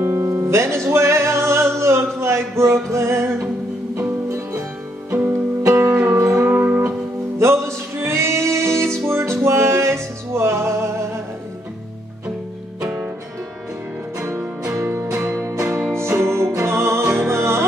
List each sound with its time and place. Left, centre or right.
0.0 s music: right
5.8 s music: right
6.1 s music: right
7.3 s music: right
14.1 s music: right
14.7 s music: right